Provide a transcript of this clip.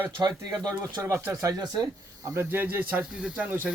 6 থেকে 10 বছর বাচ্চার সাইজ আছে। আপনার যে যে সাইজ নিতে চান ওই সাইজ।